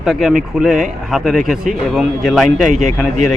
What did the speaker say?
টাকে আমি খুলে হাতে রেখেছি এবং যে লাইনটা এই যে এখানে দিয়ে।